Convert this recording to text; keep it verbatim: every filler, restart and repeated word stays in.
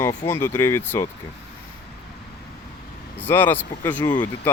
Фонду три відсотки. Зараз покажу детально.